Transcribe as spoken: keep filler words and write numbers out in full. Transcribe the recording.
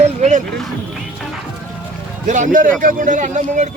జర అందరు ఇంకా ఉండాలి, అన్న ముంగడుకు.